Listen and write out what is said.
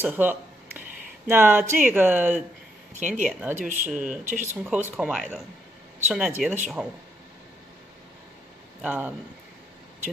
喝。那这个甜点呢，就是这是从 Costco 买的，圣诞节的时候，就。